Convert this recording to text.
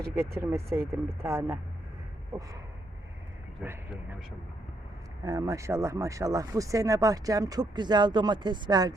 Getirmeseydim bir tane. Of. Güzel güzel maşallah. Ha, maşallah maşallah. Bu sene bahçem çok güzel domates verdi.